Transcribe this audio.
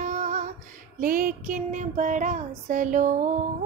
लेकिन बड़ा सलोना।